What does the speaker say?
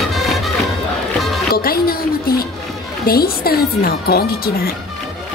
5回の表、ベイスターズの攻撃は。